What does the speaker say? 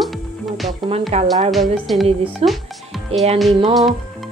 মই অকণমান কালাৰৰ বাবে চেনি দিছোঁ। এয়া নিমখ।